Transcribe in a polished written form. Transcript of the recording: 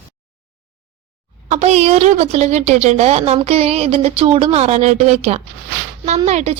അപ്പോൾ ഈ ഒരു രൂപത്തിൽ കിട്ടിയിട്ടുണ്ട്. നമുക്ക് ഇതിന്റെ ചൂട് മാറാനായിട്ട് വെക്കാം. നന്നായിട്ട്.